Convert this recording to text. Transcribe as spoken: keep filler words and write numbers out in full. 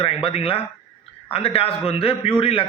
பார்த்தீங்களா? அந்த டாஸ்க் வந்து பியூர்லி லக்.